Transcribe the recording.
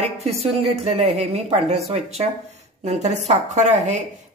बारीक किसून घेतलेलं आहे मी पांढरं स्वच्छ. नंतर साखर आहे.